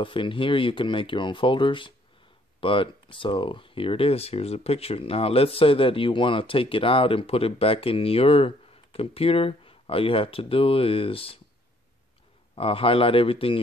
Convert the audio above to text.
In here you can make your own folders, but so here it is. Here's the picture. Now let's say that you want to take it out and put it back in your computer. All you have to do is highlight everything.